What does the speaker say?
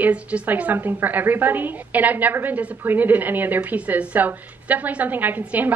Is just like something for everybody, and I've never been disappointed in any of their pieces, so it's definitely something I can stand